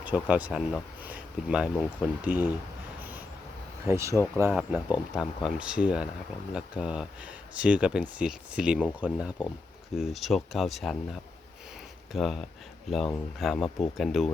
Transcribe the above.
โชคเก้าชั้นเนาะเป็นไม้มงคลที่ ให้โชคลาภนะครับผมตามความเชื่อนะครับผมแล้วก็ชื่อก็เป็นสิริมงคลนะครับผมคือโชคเก้าชั้นนะครับ ก็ลองหามาปลูกกันดู